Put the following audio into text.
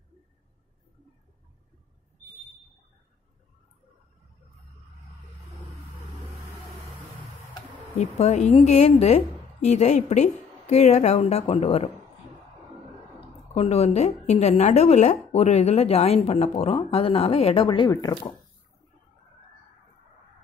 இப்போ இங்கேருந்து இதை இப்படி கீழே ரவுண்டாக கொண்டு வரும். கொண்டு வந்து இந்த நடுவில் ஒரு இதில் ஜாயின் பண்ண போகிறோம். அதனால் இடைவெளி விட்டுருக்கோம்.